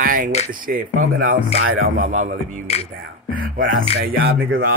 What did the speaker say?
I ain't with the shit. Funkin' outside on my mama, leave you niggas down. What I say, y'all niggas all.